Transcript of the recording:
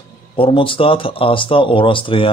50, 100 და 200 დღიანი.